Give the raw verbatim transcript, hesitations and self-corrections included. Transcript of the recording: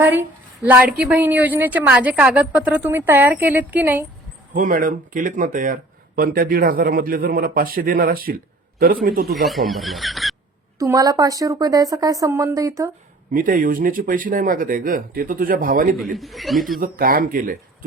अरे, लाडकी बहीण योजनेचे माझे कागदपत्र तुम्ही तयार केलेत की नाही? हो मॅडम, केलेत ना तयार. पण त्या दीड हजारामधले जर मला पाचशे देणार असशील तरच मी तो तुझा फॉर्म भरणार. तुम्हाला पाचशे रुपये द्यायचा काय संबंध इथं? मी त्या योजनेचे पैसे नाही मागत आहे ग, ते तर तुझ्या भावाने दिलेत. मी तुझं काम केलंय.